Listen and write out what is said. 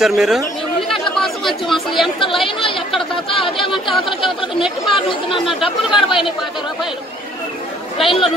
మీరు ఉల్లిగడ్డల కోసం వచ్చాము. అసలు ఎంత లైన్ ఎక్కడ కథ, అదేమంటే అవతలకి అవతలకి నెట్టి పారుతున్న డబ్బులు కూడా పోయినాయి 25 రూపాయలు లైన్లో.